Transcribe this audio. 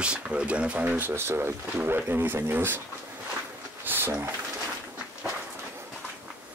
Or identifiers as to like what anything is. So.